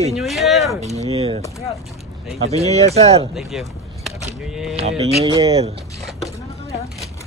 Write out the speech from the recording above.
Happy New Year! Happy New Year. Happy New Year, sir. Thank you. Happy New Year. Happy New Year.